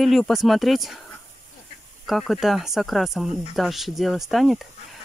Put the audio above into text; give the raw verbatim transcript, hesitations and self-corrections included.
Целью посмотреть, как это с окрасом дальше дело станет.